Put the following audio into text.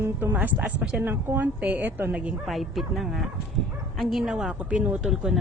Tumaas-taas pa siya ng konti, eto naging 5 feet na nga. Ang ginawa ko, pinutol ko na.